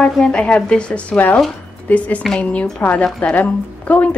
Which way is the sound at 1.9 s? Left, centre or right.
Left.